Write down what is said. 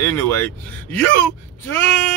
Anyway, you too.